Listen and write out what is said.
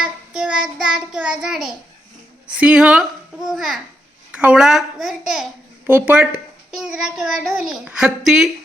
किंवा दाट किंवा झाडे. सिंह. गुहा. कावळा. घरटे. पोपट. पिंजरा किंवा ढोली. हत्ती.